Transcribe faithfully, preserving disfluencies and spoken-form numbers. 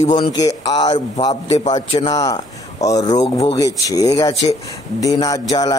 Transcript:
জীবনকে আর ভাবতে পারছে না, রোগ ভোগে ছেয়ে গেছে, দেনার জ্বালা।